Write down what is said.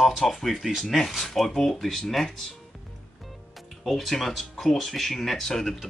Start off with this net. I bought this net, Ultimate Coarse Fishing Net, so the